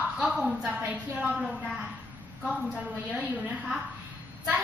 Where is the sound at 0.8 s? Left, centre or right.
Centre.